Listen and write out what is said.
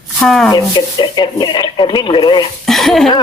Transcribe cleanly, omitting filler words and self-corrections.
ค่ะ แอดมินก็เลย